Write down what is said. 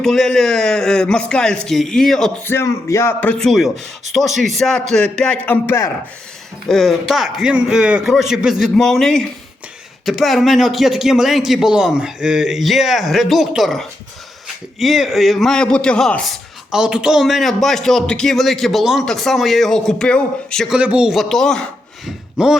Тулили москальський. І от цим я працюю. 165 ампер. Так, він, коротше, безвідмовний. Тепер у мене от є такий маленький балон, є редуктор і має бути газ. А от тут у мене, от бачите, от такий великий балон, так само я його купив, ще коли був в АТО. Ну,